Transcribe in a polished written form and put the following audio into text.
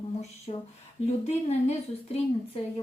Тому що людина не зустрінеться.